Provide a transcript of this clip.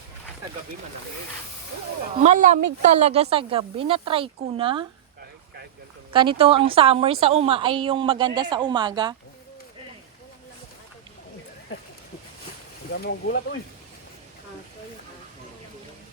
Sa gabi malamig. Malamig talaga sa gabi. Na-try ko na. Ganito ang summer sa ay yung maganda sa umaga. Ang dami mong gulat, uy.